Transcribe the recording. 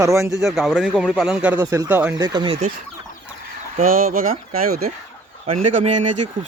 सर्वांचे जर गावरानी कोंबडी पालन करत असेल तर अंडे कमी येतेच. तर बघा काय होते, अंडे कमी येण्याचे खूप.